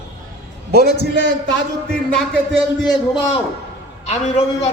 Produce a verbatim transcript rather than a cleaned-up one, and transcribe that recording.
বলেছিলেন, তাজউদ্দিন, নাকে তেল দিয়ে ঘুমাও। আমি রবিবার।